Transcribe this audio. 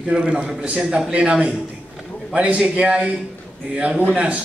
Creo que nos representa plenamente. Me parece que hay algunas